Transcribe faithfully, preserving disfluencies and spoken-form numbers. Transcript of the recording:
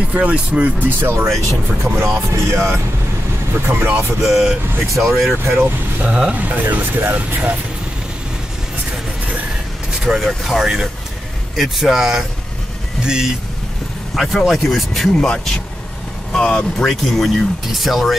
Fairly smooth deceleration for coming off the uh, for coming off of the accelerator pedal. Uh-huh. Here, let's get out of the traffic. Let's try not to destroy their car either. It's uh, the I felt like it was too much uh, braking when you decelerate.